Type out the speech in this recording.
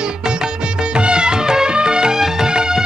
(no speech)